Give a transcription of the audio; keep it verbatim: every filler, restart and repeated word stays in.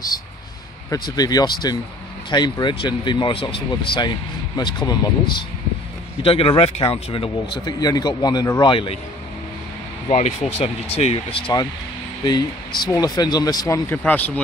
Principally the Austin Cambridge and the Morris Oxford were the same most common models. You don't get a rev counter in a Walter. I think you only got one in a Riley. Riley four seventy-two at this time. The smaller fins on this one in comparison with